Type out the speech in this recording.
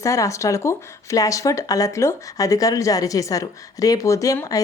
రాష్ట్రాలకు flash flood అలర్ట్లు అధికారులు జారీ చేశారు. రేపు ఉదయం